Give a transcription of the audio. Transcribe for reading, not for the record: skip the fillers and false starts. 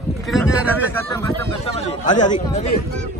అది అది.